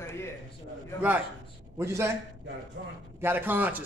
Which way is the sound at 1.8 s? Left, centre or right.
Centre.